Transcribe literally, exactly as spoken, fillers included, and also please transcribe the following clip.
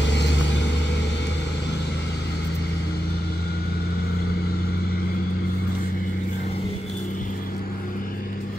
(no speech)